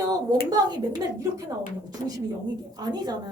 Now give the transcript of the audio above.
원방이 맨날 이렇게 나오냐고. 중심이 0이게. 아니잖아.